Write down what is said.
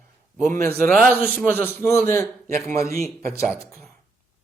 Бо ми зразу сьме заснули, як малі пацятка.